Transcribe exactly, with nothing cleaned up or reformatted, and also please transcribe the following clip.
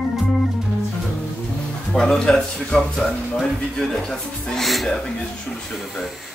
Hallo und herzlich willkommen zu einem neuen Video der Klasse zehn B der Evangelischen Schule Schönefeld.